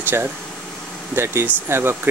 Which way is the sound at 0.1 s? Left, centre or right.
Right.